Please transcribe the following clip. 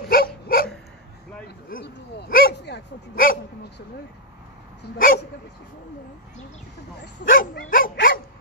Ja, ik vond die vond ik hem ook zo leuk. Van baas, ik heb het gevonden. Ik heb het echt gevonden.